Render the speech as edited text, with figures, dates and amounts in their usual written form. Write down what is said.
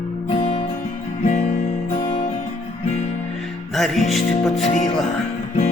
На річці поцвіла.